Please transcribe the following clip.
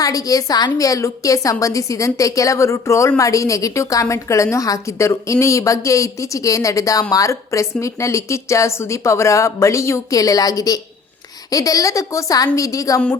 ಹಾಡಿಗೆ ಸಾನ್ವಿಯ ಲುಕ್ಗೆ ಸಂಬಂಧಿಸಿದಂತೆ ಕೆಲವರು ಟ್ರೋಲ್ ಮಾಡಿ ನೆಗೆಟಿವ್ ಕಾಮೆಂಟ್ಗಳನ್ನು ಹಾಕಿದ್ದರು. ಇನ್ನು ಈ ಬಗ್ಗೆ ಇತ್ತೀಚೆಗೆ ನಡೆದ ಮಾರ್ಕ್ ಪ್ರೆಸ್ ಮೀಟ್ನಲ್ಲಿ ಕಿಚ್ಚ ಸುದೀಪ್ ಅವರ ಬಳಿಯೂ ಕೇಳಲಾಗಿದೆ. ಇದೆಲ್ಲದಕ್ಕೂ ಸಾನ್ವಿ ಇದೀಗ.